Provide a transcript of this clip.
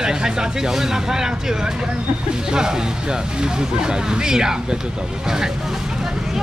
来开3000 教你，你搜寻一下 YouTube 改名称，应该就找得到了。